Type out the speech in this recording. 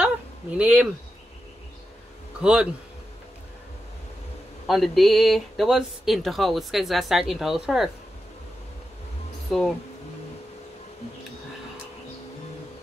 Me name. Good. On the day, there was interhouse, because I start interhouse first. So.